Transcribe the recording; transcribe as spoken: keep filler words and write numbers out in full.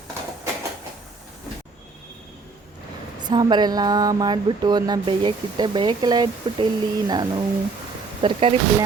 ಸಾಂಬಾರೆಲ್ಲ ಮಾಡಿಬಿಟ್ಟು ಅದನ್ನ ಬೇಯೋಕ್ಕಿಟ್ಟೆ. ಬೇಯೋಕ್ಕೆಲ್ಲ ಇಟ್ಬಿಟ್ಟು ಇಲ್ಲಿ ನಾನು ತರಕಾರಿ ಪಲ್ಯ.